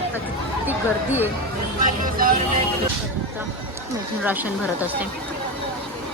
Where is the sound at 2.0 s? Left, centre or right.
Centre.